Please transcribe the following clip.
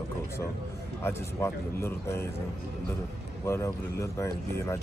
Coach. So I just watch the little things and the little whatever the little things be, and I